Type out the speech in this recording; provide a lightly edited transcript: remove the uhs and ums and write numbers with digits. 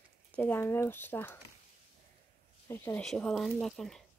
Dedem ve usta. Arkadaşı falan bakın.